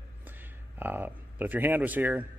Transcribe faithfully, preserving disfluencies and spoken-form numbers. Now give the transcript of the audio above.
Uh, but if your hand was here,